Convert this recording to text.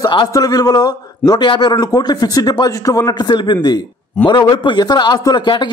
ఆస్తుల విలువలో 152 కోట్లు ఫిక్స్డ్ డిపాజిట్లు ఉన్నట్లు తెలిపింది. మరోవైపు ఇతర ఆస్తుల కేటగిరీ.